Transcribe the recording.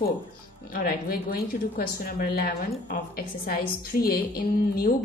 4. Alright, we're going to do question number 11 of exercise 3A in new.